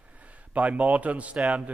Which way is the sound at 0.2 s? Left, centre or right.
Right.